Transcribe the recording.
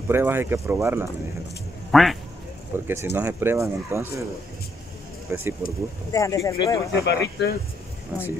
Pruebas hay que probarlas, me dijeron. Porque si no se prueban, entonces, pues sí, por gusto. Dejan de ser pruebas. Así.